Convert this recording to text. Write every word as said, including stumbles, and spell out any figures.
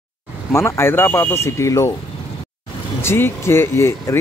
మన హైదరాబాదు సిటీలో జీకేఏ.